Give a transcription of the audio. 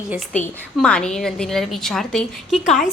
असते. मानिनी नंदिनीला विचारते की काय?